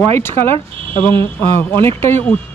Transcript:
White colour এবং অনেকটাই।